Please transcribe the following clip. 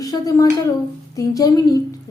সাথে মাছ আরও 3-4 মিনিট।